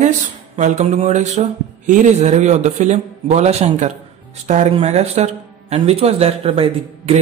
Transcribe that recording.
Guys, welcome to Mode Extra. Here is a review of the film Bhola Shankar, starring Megastar and which was directed by the great